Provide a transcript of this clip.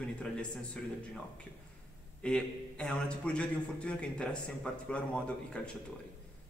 Tra gli estensori del ginocchio e è una tipologia di infortunio che interessa in particolar modo i calciatori.